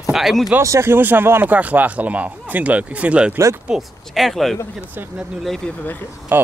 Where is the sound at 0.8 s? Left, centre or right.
Right; by 3.8 s centre.